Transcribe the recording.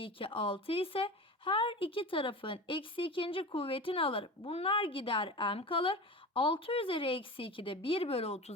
2 6 ise her iki tarafın eksi ikinci kuvvetini alır. Bunlar gider, m kalır. 6 üzeri eksi 2 de 1 bölü 30.